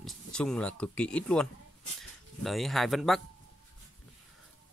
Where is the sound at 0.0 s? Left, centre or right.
Centre.